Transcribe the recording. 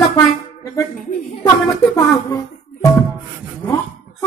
ପାଇଁ। ତମେ ମତେ ବାହା ହୁଅ।